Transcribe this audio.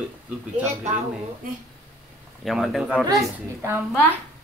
Lebih canggih ini. Nih. Yang penting Terus ditambah.